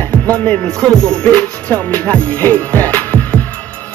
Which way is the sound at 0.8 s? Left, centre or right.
Left.